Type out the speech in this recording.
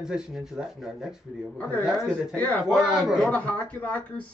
Transition into that in our next video because that's going to take forever. Go to Hockey Locker.